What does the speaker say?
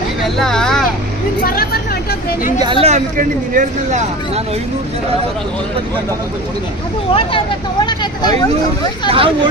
ನೀವೆಲ್ಲ ಹಿಂಗೆಲ್ಲ ಅನ್ಕೊಂಡು ನೀನು ಹೇಳ್ದಲ್ಲ, ನಾನು 500 ಜನ ತಿರುಪತಿ ಕರ್ಕೊಂಡು ಬಂದಿದ್ದೀನಿ. ಅದು ಓಟ ಇರ್ಬೇಕು, ಓಡಕ್ಕಾಯ್ತದ? 500 ನಾವು.